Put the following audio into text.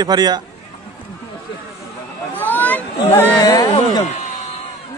रेफारिया।